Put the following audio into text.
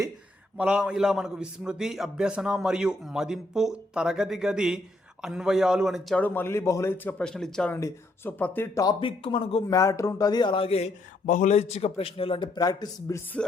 మళ్ళా ఇలా మనకు విస్మృతి, అభ్యసన మరియు మదింపు, తరగతి గది అన్వయాలు అని ఇచ్చాడు. మళ్ళీ బహుళైచ్ఛిక ప్రశ్నలు ఇచ్చాడండి. సో ప్రతి టాపిక్ మనకు మ్యాటర్ ఉంటుంది. అలాగే బహుళైచ్ఛిక ప్రశ్నలు అంటే ప్రాక్టీస్ బిట్స్.